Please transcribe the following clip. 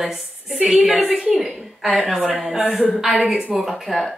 Is it even a bikini? I don't know what it is. I think it's more of like a